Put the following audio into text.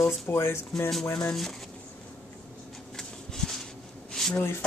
Girls, boys, men, women. Really.